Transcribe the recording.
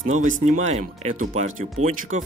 Снова снимаем эту партию пончиков.